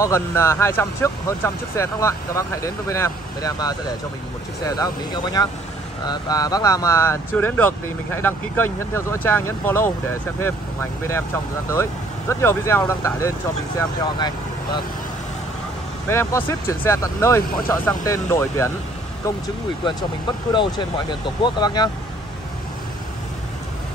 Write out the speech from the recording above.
Gần 200 chiếc, hơn trăm chiếc xe các loại. Các bác hãy đến với bên em. Bên em sẽ để cho mình một chiếc xe giá hợp lý các bác nhá. Và bác nào mà chưa đến được thì mình hãy đăng ký kênh, nhấn theo dõi trang, nhấn follow để xem thêm đồng hành bên em trong thời gian tới. Rất nhiều video đăng tải lên cho mình xem theo hàng ngày. Vâng. Bên em có ship chuyển xe tận nơi, hỗ trợ sang tên đổi biển, công chứng ủy quyền cho mình bất cứ đâu trên mọi miền Tổ quốc các bác nhá.